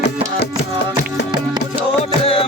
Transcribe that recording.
খাঁচা। ঠোঁটে।